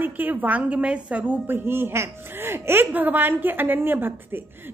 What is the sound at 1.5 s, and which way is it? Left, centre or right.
A woman's voice, right.